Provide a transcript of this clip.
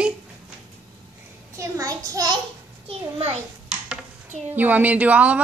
To my K, to my. You want me to do all of them?